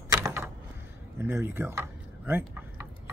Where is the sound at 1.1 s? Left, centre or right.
Centre.